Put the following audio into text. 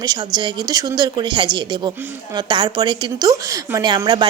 সব জায়গায় কিন্তু সুন্দর করে সাজিয়ে দেবো। তারপরে কিন্তু মানে আমরা।